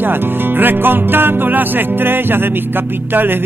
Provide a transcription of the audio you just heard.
Recontando las estrellas de mis capitales.